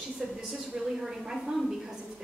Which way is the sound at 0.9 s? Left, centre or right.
Centre.